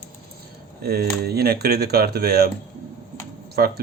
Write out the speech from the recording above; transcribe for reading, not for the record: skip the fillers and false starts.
Yine kredi kartı veya farklı.